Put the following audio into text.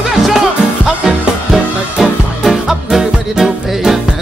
I'm really ready to play.